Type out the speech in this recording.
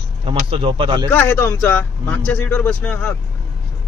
मस्त झोपत आले. हक्क आहे तो आमचा, मागच्या सीटवर बसणं हा.